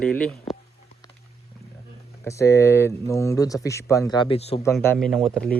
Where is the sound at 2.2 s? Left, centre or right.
Centre.